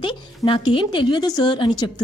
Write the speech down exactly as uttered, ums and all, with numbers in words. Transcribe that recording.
నాకేం తెలియదు సార్ అని చెప్తుంది.